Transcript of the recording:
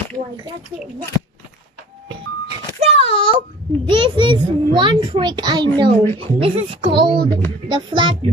Do I get it right? So, this is one trick I know. This is called the flat.